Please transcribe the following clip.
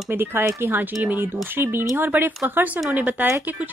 में दिखाया कि हाँ जी, ये मेरी दूसरी बीवी है और बड़े फ़ख्र से उन्होंने बताया कि कुछ।